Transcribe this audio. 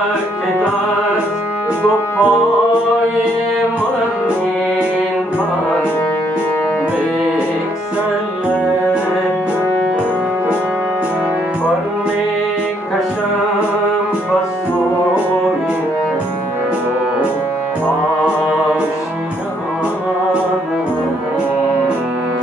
که دست و پای من این بند بگسلد، پر می‌کشم به سوی تو آشیانم.